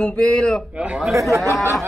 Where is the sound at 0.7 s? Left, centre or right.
Centre.